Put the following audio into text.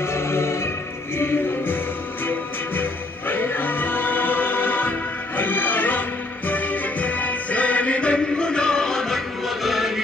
هل أراك سالما منعما.